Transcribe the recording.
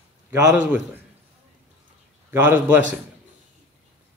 God is with them. God is blessing them.